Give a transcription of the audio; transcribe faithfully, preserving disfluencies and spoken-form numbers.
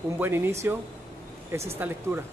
Un buen inicio es esta lectura.